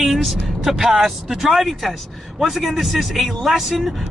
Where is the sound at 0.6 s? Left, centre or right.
Centre.